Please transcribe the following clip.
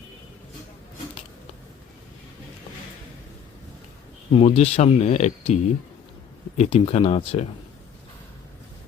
মসজিদের সামনে একটি এতিমখানা আছে।